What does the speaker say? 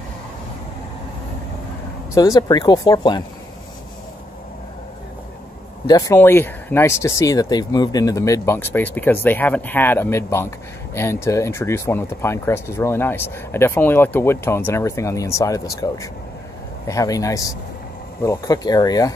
So this is a pretty cool floor plan. Definitely nice to see that they've moved into the mid-bunk space because they haven't had a mid-bunk, and to introduce one with the Pinecrest is really nice. I definitely like the wood tones and everything on the inside of this coach. They have a nice little cook area.